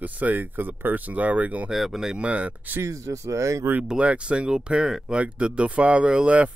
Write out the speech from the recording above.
To say, because a person's already gonna have in their mind, she's just an angry black single parent. Like the father left.